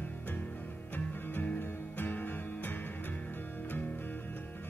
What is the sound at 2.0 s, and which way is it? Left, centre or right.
Music, left.